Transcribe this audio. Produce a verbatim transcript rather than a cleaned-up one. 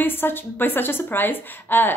Such by such a surprise. Uh,